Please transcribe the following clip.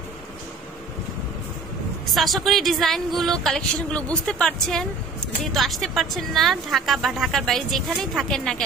আশা করি ডিজাইনগুলো, কালেকশনগুলো বুঝতে পারছেন। যেহেতু আসতে পারছেন না, ঢাকা বা ঢাকার বাইরে যেখানেই থাকেন না কেন।